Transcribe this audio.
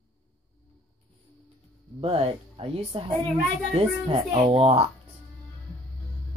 But I used to use this pet a lot.